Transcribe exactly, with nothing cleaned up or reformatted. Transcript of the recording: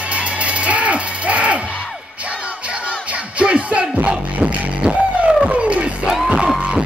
Ah! Ah! Jason! Jason!